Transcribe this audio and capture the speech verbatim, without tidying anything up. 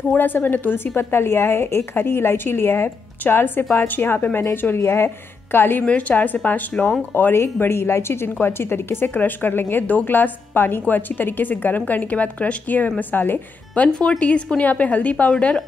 थोड़ा सा मैंने तुलसी पत्ता लिया है, एक हरी इलायची लिया है, चार से पाँच यहाँ पे मैंने जो लिया है काली मिर्च, चार से पाँच लौंग और एक बड़ी इलायची, जिनको अच्छी तरीके से क्रश कर लेंगे। दो ग्लास पानी को अच्छी तरीके से गर्म करने के बाद क्रश किए हुए मसाले, one four teaspoon यहाँ पे हल्दी पाउडर।